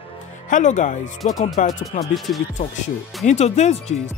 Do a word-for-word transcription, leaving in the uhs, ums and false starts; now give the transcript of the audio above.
Hello guys, welcome back to Plan B T V Talk Show. In today's gist,